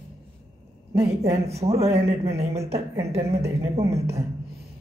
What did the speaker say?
नहीं, N4 और N8 में नहीं मिलता, N10 में देखने को मिलता है।